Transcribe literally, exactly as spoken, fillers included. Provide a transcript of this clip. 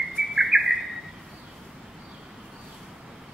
(no speech)